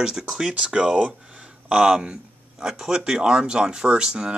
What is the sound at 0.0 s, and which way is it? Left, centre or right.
Speech, centre.